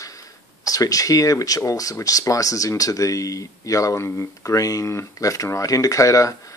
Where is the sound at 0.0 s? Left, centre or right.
Left.